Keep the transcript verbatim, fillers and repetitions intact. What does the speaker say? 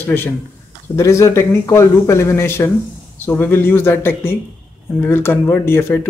Expression. So there is a technique called loop elimination. So we will use that technique and we will convert D F A to